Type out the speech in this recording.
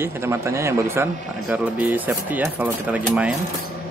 Kacamatanya yang bagusan agar lebih safety ya kalau kita lagi main.